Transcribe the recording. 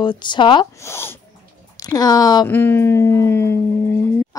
छ।